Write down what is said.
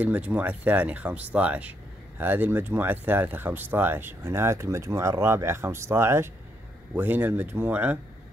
المجموعة الثانية 15، هذه المجموعة الثالثة 15، هناك المجموعة الرابعة 15، وهنا المجموعة.